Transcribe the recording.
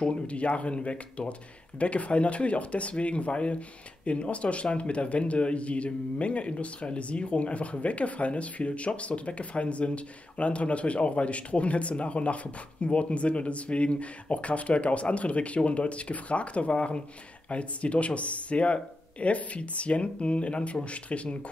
Schon über die Jahre hinweg dort weggefallen. Natürlich auch deswegen, weil in Ostdeutschland mit der Wende jede Menge Industrialisierung einfach weggefallen ist, viele Jobs dort weggefallen sind und anderem natürlich auch, weil die Stromnetze nach und nach verbunden worden sind und deswegen auch Kraftwerke aus anderen Regionen deutlich gefragter waren als die durchaus sehr effizienten, in Anführungsstrichen,